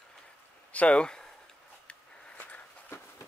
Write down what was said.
So,